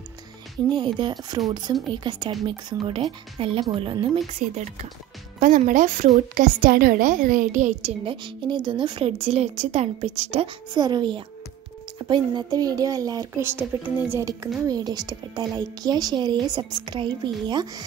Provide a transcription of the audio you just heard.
ഇനി ഇത് ഫ്രൂട്ട്സും ഈ കസ്റ്റാർഡ് മിക്സും കൂടെ നല്ലപോലെ ഒന്ന് മിക്സ് ചെയ്തെടുക്കാം. അപ്പോൾ നമ്മുടെ ഫ്രൂട്ട് കസ്റ്റാർഡ് ഇവിടെ റെഡി ആയിട്ടുണ്ട്. ഇനി ഇതൊന്ന് ഫ്രിഡ്ജിൽ വെച്ച് തണുപ്പിച്ചിട്ട് സെർവ് ചെയ്യാം. അപ്പോൾ ഇന്നത്തെ വീഡിയോ എല്ലാവർക്കും ഇഷ്ടപ്പെട്ടെന്ന് വിചാരിക്കുന്നു. വീഡിയോ ഇഷ്ടപ്പെട്ടാൽ ലൈക്ക് ചെയ്യുക, ഷെയർ ചെയ്യുക, സബ്സ്ക്രൈബ് ചെയ്യുക.